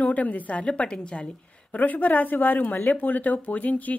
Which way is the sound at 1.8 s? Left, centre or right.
Left.